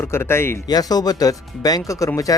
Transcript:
करता येईल. यासोबतच बँक कर्मचारी.